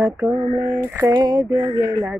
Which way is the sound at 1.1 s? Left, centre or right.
Right.